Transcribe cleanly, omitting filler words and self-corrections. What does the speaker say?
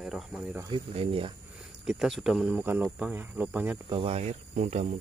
Bismillahirrahmanirrahim. Nah ini ya, kita sudah menemukan lubang ya, lubangnya di bawah air. Mudah-mudahan.